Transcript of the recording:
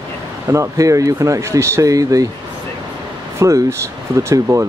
And up here you can actually see the flues for the two boilers.